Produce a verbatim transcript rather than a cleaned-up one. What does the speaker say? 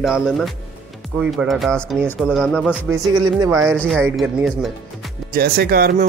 डाल लेना, कोई बड़ा टास्क नहीं है इसको लगाना, बस बेसिकली हमने वायर्स ही हाइड करनी है इसमें। जैसे कार में।